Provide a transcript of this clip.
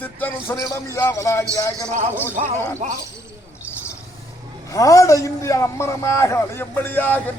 சிற்றரசனிடம் யாவலாளியாக ஆடையின்றி அம்மனமாக அலையபடியாக.